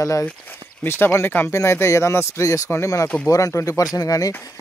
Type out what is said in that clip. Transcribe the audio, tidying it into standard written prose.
మీ ఇష్టం అండి. కంపెనీ అయితే ఏదన్నా స్ప్రే చేసుకోండి. మనకు బోరాన్ 20% కానీ.